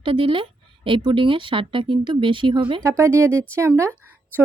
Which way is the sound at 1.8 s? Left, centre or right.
Right.